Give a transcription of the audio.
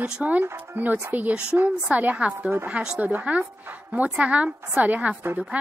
چون نطفه شوم سال 87، متهم سال 75.